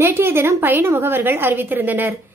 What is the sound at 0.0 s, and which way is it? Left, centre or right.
A woman's voice, right.